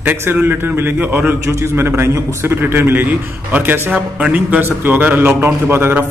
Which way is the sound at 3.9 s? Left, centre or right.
Right.